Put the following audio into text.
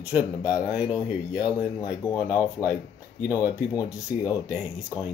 Tripping about it. I ain't on here yelling, like going off, like, you know what people want to see, oh dang, he's going.